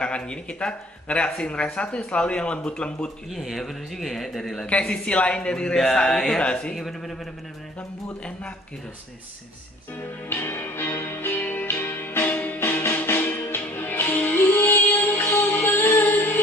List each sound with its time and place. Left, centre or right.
0.0 s speech: centre
3.3 s a man's voice: centre
4.6 s speech: left
5.9 s a sound: centre
6.7 s a man's voice: centre
10.3 s music: left
11.1 s music: left
12.3 s music: left
12.5 s music: left